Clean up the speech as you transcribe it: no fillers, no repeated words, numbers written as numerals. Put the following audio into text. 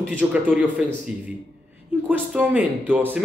Tutti i giocatori offensivi. In questo momento, se